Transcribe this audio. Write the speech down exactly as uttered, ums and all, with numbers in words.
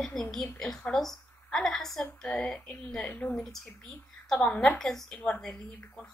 إحنا نجيب الخرز على حسب اللون اللي تحبيه. طبعا مركز الوردة اللي هي بيكون.